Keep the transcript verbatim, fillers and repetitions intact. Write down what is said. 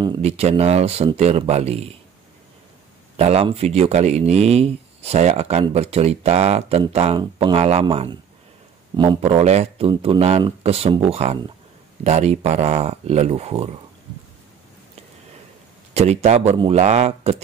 Di channel Sentir Bali. Dalam video kali ini saya akan bercerita tentang pengalaman memperoleh tuntunan kesembuhan dari para leluhur. Cerita bermula ketika